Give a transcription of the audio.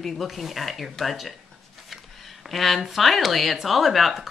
Be looking at your budget. And finally, it's all about the